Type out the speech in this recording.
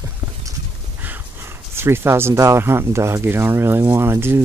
$3,000 hunting dog, you don't really want to do